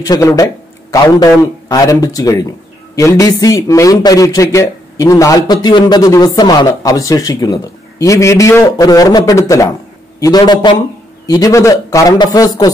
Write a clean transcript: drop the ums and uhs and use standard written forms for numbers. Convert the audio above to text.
പരീക്ഷകളുടെ count down ആരംഭിച്ചു കഴിഞ്ഞു. LDC main പരീക്ഷയ്ക്ക് ഇനി 49 ദിവസമാണ് അവശേഷിക്കുന്നത്. ഈ വീഡിയോ ഒരു ഓർമ്മപ്പെടുത്തലാണ്. ഇതോടൊപ്പം 20 കറണ്ട് അഫയേഴ്സ്.